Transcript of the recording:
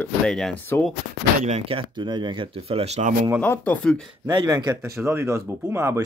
Legyen szó, 42-42 feles lábon van, attól függ, 42-es az Adidasból, Pumába.